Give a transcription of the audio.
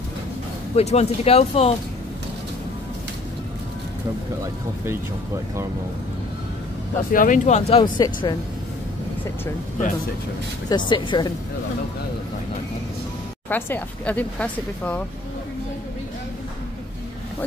Which one did you go for? Like coffee, chocolate, caramel. That's the orange ones. Oh, citron. Citron. Yeah, citron. So citron. Press it. I didn't press it before. What